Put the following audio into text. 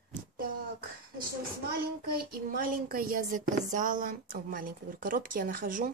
Так, начнем с маленькой. И в маленькой я заказала... В маленькой, говорю, коробке я нахожу.